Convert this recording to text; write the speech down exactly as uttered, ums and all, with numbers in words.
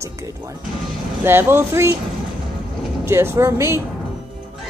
A good one. Level three. Just for me.